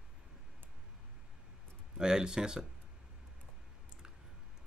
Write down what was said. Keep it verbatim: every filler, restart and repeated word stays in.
Aí, aí, licença.